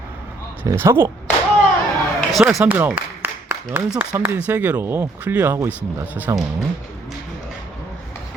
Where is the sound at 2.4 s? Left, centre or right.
Centre.